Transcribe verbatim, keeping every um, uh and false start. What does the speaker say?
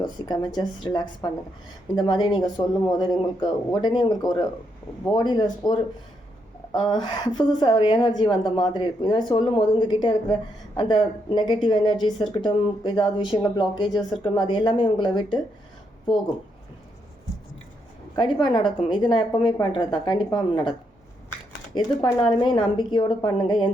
யோசிக்காமல் just relax பண்ணுங்கள். இந்த மாதிரி நீங்கள் சொல்லும் போது உங்களுக்கு உடனே உங்களுக்கு ஒரு பாடியில் ஒரு புதுசாக ஒரு எனர்ஜி வந்த மாதிரி இருக்கும். இந்த மாதிரி சொல்லும் போது உங்ககிட்ட இருக்கிற அந்த நெகட்டிவ் எனர்ஜிஸ் இருக்கட்டும், ஏதாவது விஷயங்கள் பிளாக்கேஜஸ் இருக்கட்டும், அது எல்லாமே உங்களை விட்டு போகும். கண்டிப்பாக நடக்கும். இது நான் எப்போவுமே பண்ணுறது தான், கண்டிப்பாக நடக்கும். எது பண்ணாலுமே நம்பிக்கையோடு பண்ணுங்கள்.